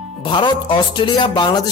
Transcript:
Bharat, Australia, Bangladesh.